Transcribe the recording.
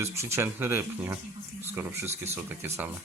Jest przeciętny ryb, nie? Skoro wszystkie są takie same.